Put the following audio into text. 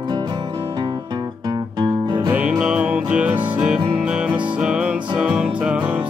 It ain't all just sitting in the sun sometimes.